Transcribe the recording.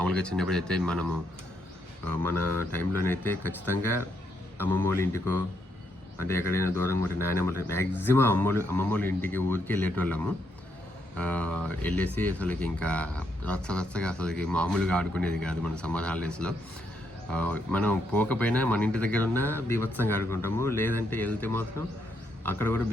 మామూలుగా చిన్నప్పుడు అయితే మనము మన టైంలోనైతే ఖచ్చితంగా అమ్మమ్మ వాళ్ళ ఇంటికో, అంటే ఎక్కడైనా దూరంగా ఉంటే నాయనమ్మ, మ్యాక్సిమం అమ్మమ్మ వాళ్ళ ఇంటికి ఊరికి వెళ్ళేటోళ్ళము. వెళ్ళేసి అసలుకి ఇంకా రచ్చ రచ్చగా అసలుకి మామూలుగా ఆడుకునేది కాదు మన సమ్మర్ హాలిడేస్లో. మనం పోకపోయినా మన ఇంటి దగ్గర ఉన్న బీభత్సంగా ఆడుకుంటాము. లేదంటే వెళ్తే మాత్రం అక్కడ కూడా.